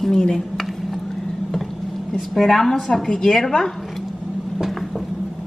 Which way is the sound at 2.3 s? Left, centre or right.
Centre.